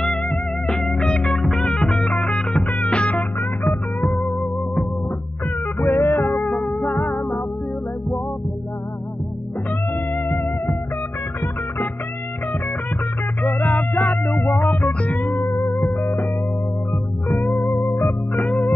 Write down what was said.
Well, sometime I feel like walking out, but I've got no walking shoes.